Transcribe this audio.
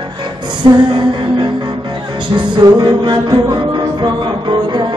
Seul, je sauve ma pauvre.